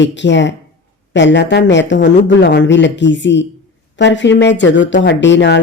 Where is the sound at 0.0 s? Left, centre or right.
Left.